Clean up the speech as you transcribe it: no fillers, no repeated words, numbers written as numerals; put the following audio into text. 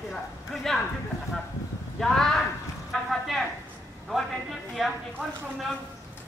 นี่แหละคือย่านที่กันนะครับย่านการขัดแย้งโดยเป็นคลิปเสียงอีกคนกลุ่มหนึ่ง